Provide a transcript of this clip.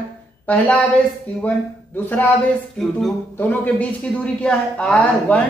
पहला आवेश Q1, दूसरा आवेश Q2, दोनों के बीच की दूरी क्या है? R1।